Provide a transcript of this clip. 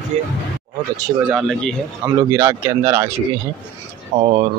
ये बहुत अच्छी बाज़ार लगी है। हम लोग इराक के अंदर आ चुके हैं और।